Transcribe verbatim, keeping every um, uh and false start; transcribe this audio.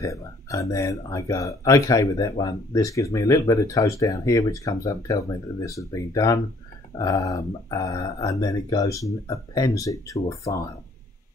And then I go, okay with that one. This gives me a little bit of toast down here, which comes up and tells me that this has been done. Um, uh, and then it goes and appends it to a file.